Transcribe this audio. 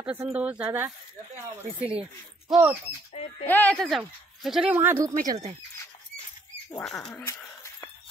पसंद हो ज़्यादा, इसीलिए हो ए तो जाओ। तो चलिए वहाँ धूप में चलते हैं। वाह।